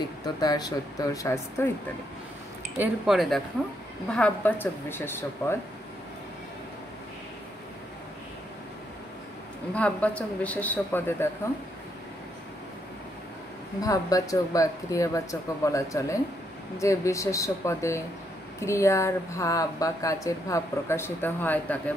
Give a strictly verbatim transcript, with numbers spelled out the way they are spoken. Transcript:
তিক্ততা, সত্য, স্বাস্থ্য ইত্যাদি। এরপরে দেখো ভাববাচক বিশেষ্য পদ। ভাববাচক বিশেষ্য পদে দেখো ভাববাচক বা ক্রিয়াবাচকও বলা চলে। যে বিশেষ্য পদে ক্রিয়ার ভাব বা কাজের ভাব প্রকাশিত হয় তাকে।